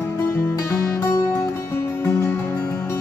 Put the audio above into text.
(no speech)